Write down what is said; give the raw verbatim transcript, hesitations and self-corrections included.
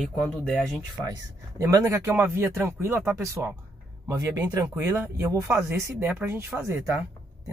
E quando der a gente faz. Lembrando que aqui é uma via tranquila, tá, pessoal? Uma via bem tranquila e eu vou fazer se der pra gente fazer, tá?